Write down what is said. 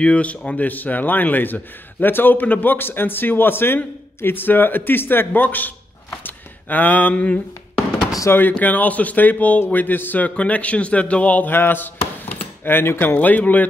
Use on this line laser. Let's open the box and see what's in. It's a TSTAK box. So you can also staple with these connections that DeWalt has, and you can label it.